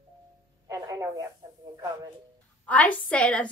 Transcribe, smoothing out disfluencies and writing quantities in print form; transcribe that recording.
And I know we have something in common. I say it as